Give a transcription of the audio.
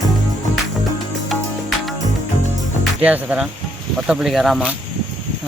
வித்தியாசத்திரம் கொத்தப்பள்ளி கிராமம்.